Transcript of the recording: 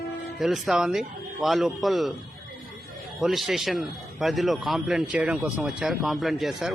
తెలుస్తూ ఉంది. వాళ్ళు ఉప్పల్ పోలీస్ స్టేషన్ పరిధిలో కంప్లైంట్ చేయడం కోసం వచ్చారు, కంప్లైంట్ చేశారు.